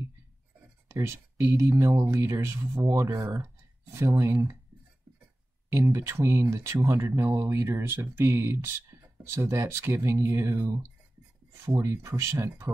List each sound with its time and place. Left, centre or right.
0.8 s speech: right
5.7 s speech: right
11.6 s speech: right